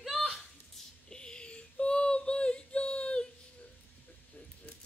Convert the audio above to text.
Gosh! Oh my gosh!